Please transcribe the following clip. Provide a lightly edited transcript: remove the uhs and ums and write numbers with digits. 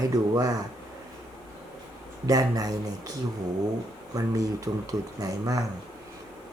ให้ดูว่า ด้านในเนี่ยขี้หูมันมีอยู่ตรงจุดไหนมั่ง